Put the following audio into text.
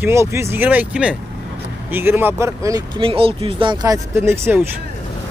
2622 mi? 21 12 600 dan qaytibdi Nexia 3.